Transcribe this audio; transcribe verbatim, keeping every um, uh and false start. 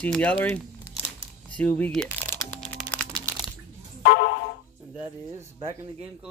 Team Gallery. See what we get. And that is back in the game.